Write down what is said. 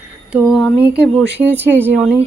তো আমি একে বসিয়েছি যে অনেক।